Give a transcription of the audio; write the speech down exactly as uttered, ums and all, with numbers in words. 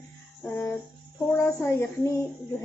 थोड़ा सा यखनी जो है।